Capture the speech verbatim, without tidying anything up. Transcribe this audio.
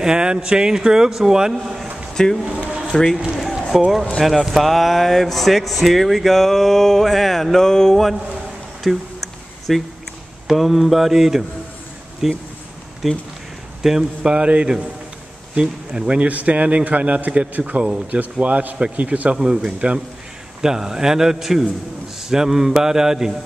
And change groups. One, two, three, four, and a five, six. Here we go. And oh, one, two, three, boom, ba dee doom, deep, deep, dim, ba dee doom, deep. And when you're standing, try not to get too cold. Just watch, but keep yourself moving. Dum, da, and a two, zum, ba da dee.